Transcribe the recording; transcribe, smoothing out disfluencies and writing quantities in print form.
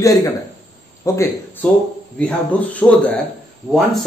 തുല്യമായിരിക്കണ്ടേ? Okay, so we have to show that one.